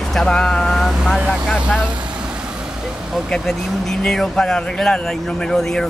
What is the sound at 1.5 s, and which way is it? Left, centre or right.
Speech, centre.